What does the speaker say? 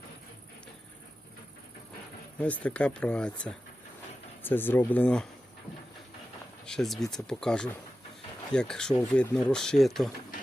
Ось така праця. Це зроблено. Ще звідси покажу, як що видно, розшито.